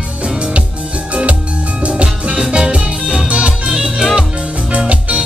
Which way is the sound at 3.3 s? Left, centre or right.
Right.